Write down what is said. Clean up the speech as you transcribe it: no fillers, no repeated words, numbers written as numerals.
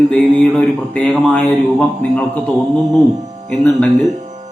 ദേവിയുടെ ഒരു പ്രത്യേകമായ രൂപം നിങ്ങൾക്ക് തോന്നുന്നു എന്നുണ്ടെങ്കിൽ